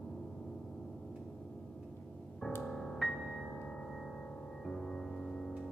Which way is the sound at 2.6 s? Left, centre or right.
Centre.